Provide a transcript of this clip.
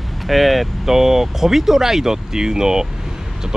小人ライドっていうのをちょっと。